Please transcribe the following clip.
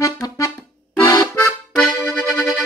(no speech)